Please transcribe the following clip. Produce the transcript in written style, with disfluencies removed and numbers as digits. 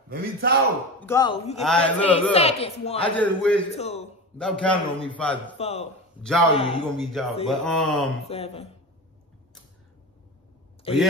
Let me talk. Go. You get 15 seconds. 1. I just wish. 2. Stop counting on me, 5. 4. Jaw you. You gonna be jaw. But 7. But yeah.